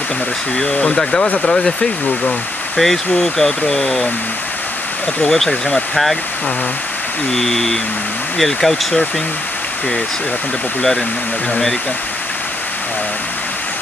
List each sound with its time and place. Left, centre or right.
0.6 s speech: centre
2.8 s speech: centre
5.2 s speech: centre
7.3 s speech: centre